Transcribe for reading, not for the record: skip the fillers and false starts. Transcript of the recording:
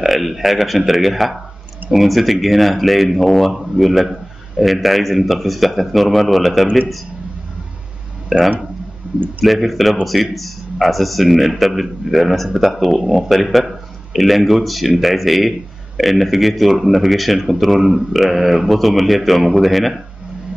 الحاجة عشان تراجعها. ومن setting هنا هتلاقي ان هو بيقول لك انت عايز ال interface بتاعتك normal ولا تابلت. تمام، بتلاقي في اختلاف بسيط على أساس ان التابلت بيبقى المسافة بتاعته مختلفة. ال language انت عايزها إيه، ال navigator navigation control button اللي هي بتبقى موجودة هنا.